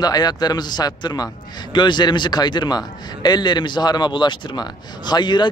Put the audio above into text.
Ayaklarımızı saptırma, gözlerimizi kaydırma, ellerimizi harama bulaştırma. Hayıra